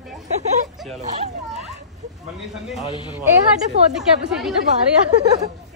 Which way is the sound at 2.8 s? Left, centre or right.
Centre.